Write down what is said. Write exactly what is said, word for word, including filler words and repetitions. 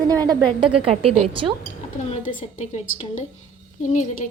അതിന് വേണ്ട ബ്രെഡൊക്കെ കട്ട് ചെയ്ത് വെച്ചു. അപ്പോൾ നമ്മളിത് സെറ്റാക്കി വെച്ചിട്ടുണ്ട്. ഇനി ഇതിലേക്ക്.